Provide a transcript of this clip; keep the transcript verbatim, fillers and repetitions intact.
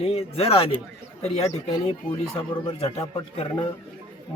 जर आले तर या ठिकाणी पोलिसाबरोबर झटापट करणं.